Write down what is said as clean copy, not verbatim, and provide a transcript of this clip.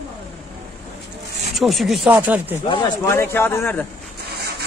Çok şükür saat bitti. Kardeş muayene kağıdı nerede?